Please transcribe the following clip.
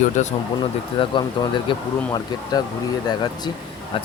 ভিডিওটা সম্পূর্ণ দেখতে থাকো, আমি তোমাদেরকে পুরো মার্কেটটা ঘুরিয়ে দেখাচ্ছি।